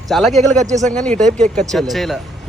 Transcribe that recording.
చాలా కేకులు కట్ చేసాం కానీ ఈ type cake cut చేయలేదు. చేయలే.